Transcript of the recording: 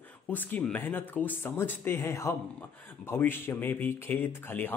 उसकी मेहनत को समझते हैं हम। भविष्य में भी खेत खलिहान।